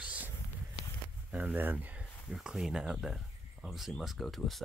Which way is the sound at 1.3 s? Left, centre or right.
Right.